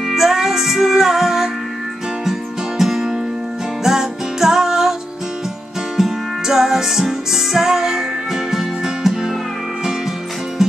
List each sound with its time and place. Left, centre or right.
0.1 s music: centre
2.8 s music: centre
5.9 s music: centre